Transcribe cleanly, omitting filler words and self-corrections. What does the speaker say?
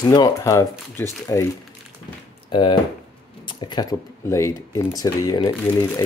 Not have just a kettle lead into the unit. You need a